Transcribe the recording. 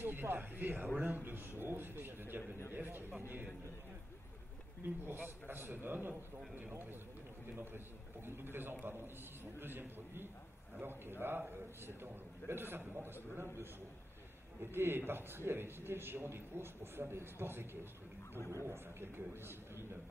Il est arrivé à Olympe de Sceaux, cette fille de Diable Nayef qui a gagné une course à Senones, pour qu'elle nous présente ici son deuxième produit, alors qu'elle a 17 ans aujourd'hui. Tout simplement parce que Olympe de Sceaux était partie, avait quitté le giron des courses pour faire des sports équestres, du polo, enfin quelques disciplines.